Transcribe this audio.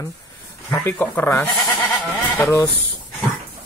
Tapi kok keras terus.